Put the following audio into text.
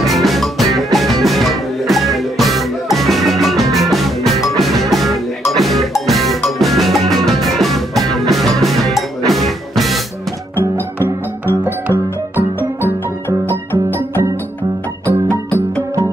(no speech)